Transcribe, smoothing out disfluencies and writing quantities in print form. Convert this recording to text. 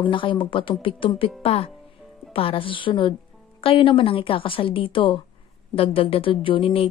Huwag na kayo magpatumpik-tumpik pa. Para sa susunod, kayo naman ang ikakasal dito. Dagdag na tudyo ni Nathan.